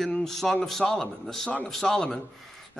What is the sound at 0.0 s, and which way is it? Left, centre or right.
A man's voice, centre.